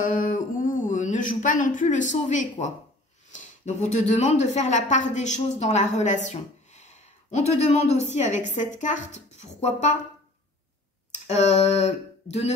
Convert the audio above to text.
Ou ne joue pas non plus le sauvé, quoi. Donc, on te demande de faire la part des choses dans la relation. On te demande aussi avec cette carte, pourquoi pas, de ne